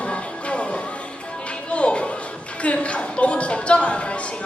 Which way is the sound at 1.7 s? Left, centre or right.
Left.